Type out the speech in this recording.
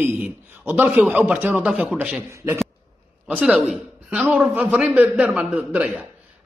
Leeyihiin oo dalkay wax u barteen oo dalkay ku dhasheen, laakiin waa sidaa weeye. Anuu fariin dheer baan dirayaa.